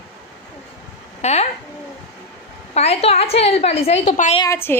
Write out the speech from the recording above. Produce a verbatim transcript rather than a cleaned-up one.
হ্যাঁ, পায়ে তো আছে নেল পালিশ, এই তো পায়ে আছে।